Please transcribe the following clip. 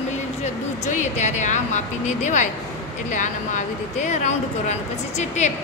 Millilitre દૂધ જોઈએ ત્યારે આ માપીને દેવાય, એટલે આનામાં આવી રીતે રાઉન્ડ કરવાનું. પછી છે ટેપ.